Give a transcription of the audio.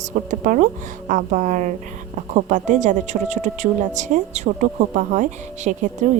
করতে পারো। আবার খোপাতে যাদের ছোট ছোট চুল আছে, ছোট খোপা হয়, সেক্ষেত্রেও।